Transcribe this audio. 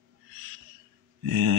And